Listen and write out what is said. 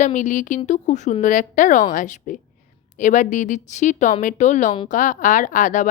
মিলিয়ে কিন্তু খুব সুন্দর একটা রং আসবে। এবার দিয়ে দিচ্ছি টমেটো, লঙ্কা আর আদা।